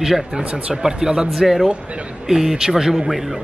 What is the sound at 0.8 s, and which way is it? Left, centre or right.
Speech, centre.